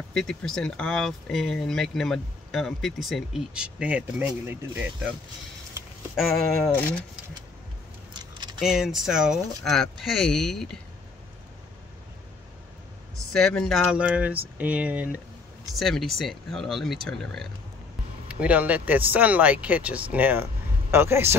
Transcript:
50% off and making them a 50 cent each. They had to manually do that though. And so I paid $7.70. Hold on, let me turn it around. We don't let that sunlight catch us now. Okay, so